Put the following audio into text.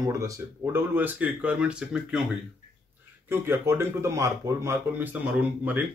Board the ship. OWS की requirement ship में क्यों हुई? क्योंकि according to the MARPOL, MARPOL means the marine.